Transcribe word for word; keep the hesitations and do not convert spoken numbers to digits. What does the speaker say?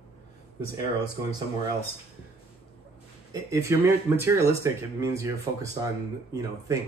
This arrow is going somewhere else. If you're materialistic, it means you're focused on, you know, things.